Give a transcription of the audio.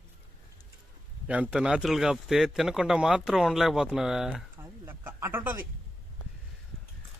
ఎంత న్యాచురల్ కాకపోతే తినకుండా మాత్రం ఉండలేకపోతున్నావా? అది లెక్క అటుంటది.